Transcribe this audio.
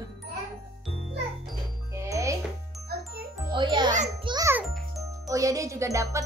Oke. Oh ya. Oh ya, dia juga dapat.